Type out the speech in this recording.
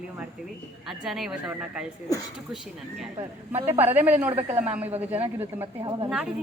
ಮಾಡ್ತೀವಿ. ಅಜ್ಜನೇ ಇವತ್ತು ಅವ್ರನ್ನ ಕಳ್ಸಿದ್ರು. ಅಷ್ಟು ಖುಷಿ ನನಗೆ. ಮತ್ತೆ ಪರದೆ ಮೇಲೆ ನೋಡ್ಬೇಕಲ್ಲ ಮ್ಯಾಮ್, ಇವಾಗ ಚೆನ್ನಾಗಿರುತ್ತೆ. ಮತ್ತೆ ಯಾವಾಗ? ನಾಡಿದ್ದು.